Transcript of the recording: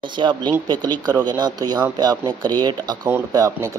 जैसे आप लिंक पे क्लिक करोगे ना तो यहाँ पे आपने क्रिएट अकाउंट पे आपने।